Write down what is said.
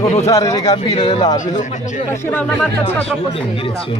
Notare le cabine dell'arbitro. Faceva una marcatura troppo stretta.